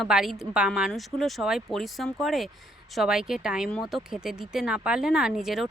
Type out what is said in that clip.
বাড়ির বা মানুষগুলো সবাই পরিশ্রম করে, সবাইকে টাইম মতো খেতে দিতে না পারলে না নিজেরও।